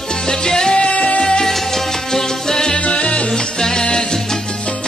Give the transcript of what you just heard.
De pie, con usted.